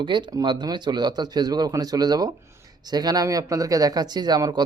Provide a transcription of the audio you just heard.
মাধ্যমে চলে, অর্থাৎ ফেসবুকের ওখানে চলে যাব। সেখানে আমি আপনাদেরকে দেখাচ্ছি যে আমার কত।